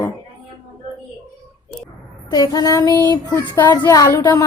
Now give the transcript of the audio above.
তো এখানে আমি ফুচকার যে আলুটা।